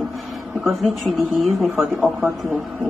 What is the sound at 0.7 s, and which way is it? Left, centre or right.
Speech, centre.